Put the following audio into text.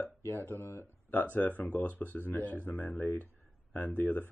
Yeah, I don't know it. That's her from Ghostbusters, isn't it? Yeah. She's the main lead. And the other